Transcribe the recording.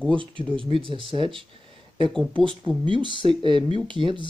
Agosto de 2017, é composto por 1.500.